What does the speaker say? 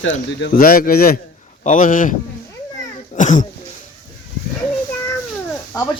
যাই হোক, এই যে অবশেষে।